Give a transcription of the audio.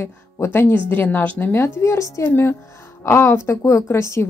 Вот они с дренажными отверстиями, а в такое красивое